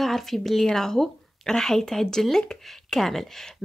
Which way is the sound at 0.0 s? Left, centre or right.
Centre.